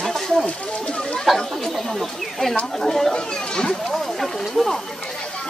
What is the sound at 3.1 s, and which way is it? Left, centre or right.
Speech, centre.